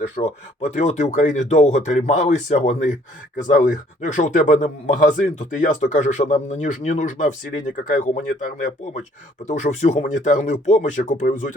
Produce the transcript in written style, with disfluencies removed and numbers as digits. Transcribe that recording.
Що патріоти України довго трималися, вони казали: ну, якщо у тебе не магазин, то ти ясно кажеш, що нам не нужна в селе никакая гуманитарная помощь, тому що всю гуманітарну помощь, яку привезуть.